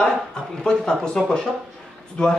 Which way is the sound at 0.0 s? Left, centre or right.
Centre.